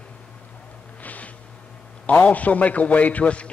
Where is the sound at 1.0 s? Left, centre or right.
Left.